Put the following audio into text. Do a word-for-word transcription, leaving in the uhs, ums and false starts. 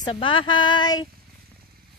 Sa bahay.